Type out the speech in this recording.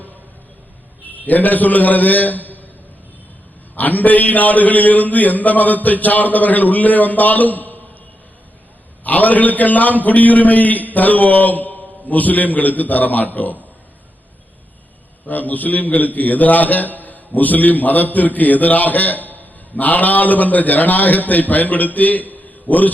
என்ன சொல்லுகிறது? அண்டை நாடுகளிலிருந்து எந்த மதத்தை சார்ந்தவர்கள் உள்ளே வந்தாலும் அவர்களுக்கெல்லாம் குடியுரிமை தருவோம், முஸ்லிம்களுக்கு தரமாட்டோம். முஸ்லிம்களுக்கு எதிராக, முஸ்லிம் மதத்திற்கு எதிராக நாடாளுமன்ற ஜனநாயகத்தை பயன்படுத்தி ஒரு